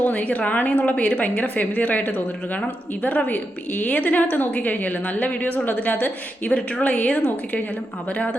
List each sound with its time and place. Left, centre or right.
0.0 s a woman's voice: left